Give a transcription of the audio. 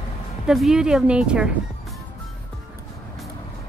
The beauty of nature.